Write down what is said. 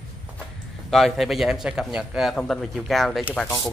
Rồi thì bây giờ em sẽ cập nhật thông tin về chiều cao để cho bà con cô.